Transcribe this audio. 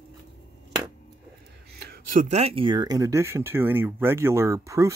So that year, in addition to any regular proof